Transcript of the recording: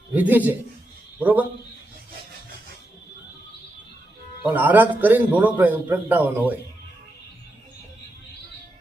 વિધિ છે, બરોબર? પણ આરાધ કરીને ધૂણો પ્રગટાવવાનો હોય.